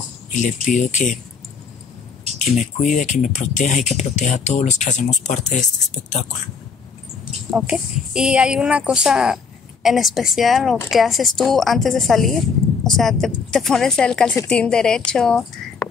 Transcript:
Y le pido que me cuide, que me proteja y que proteja a todos los que hacemos parte de este espectáculo. Ok. ¿Y hay una cosa en especial o que haces tú antes de salir? O sea, ¿te pones el calcetín derecho?